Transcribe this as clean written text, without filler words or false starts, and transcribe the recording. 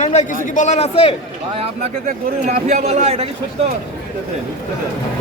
ভাই, কিছু কি বলার আছে? ভাই, আপনাকে যে গরু মাফিয়া বলা হয়, এটা কি সত্য?